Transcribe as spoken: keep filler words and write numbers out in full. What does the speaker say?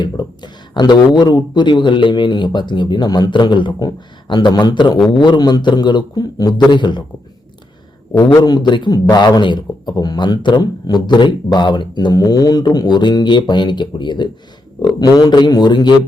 செயல்படும். அந்த ஒவ்வொரு உட்பிரிவுகள்லையுமே நீங்கள் பார்த்தீங்க அப்படின்னா மந்திரங்கள் இருக்கும். அந்த மந்திரம், ஒவ்வொரு மந்திரங்களுக்கும் முத்திரைகள் இருக்கும். ஒவ்வொரு முத்திரைக்கும் பாவனை இருக்கும். அப்போ மந்திரம், முத்திரை, பாவனை இந்த மூன்றும் ஒருங்கே பயணிக்கக்கூடியது. மூன்றையும் ஒருங்கே.